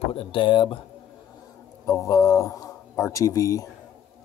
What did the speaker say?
Put a dab of RTV.